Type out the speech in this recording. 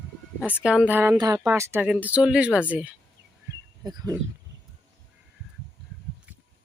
আজকে আন্ধার আন্ধার, 5টা কিন্তু 40 বাজে এখন।